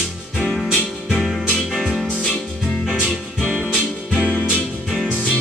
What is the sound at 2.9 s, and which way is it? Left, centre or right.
Music, left.